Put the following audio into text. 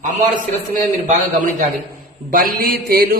అమ్మవారి శిరస్సు మీద మీరు బాగా గమనించాలి. బల్లి, తేలు.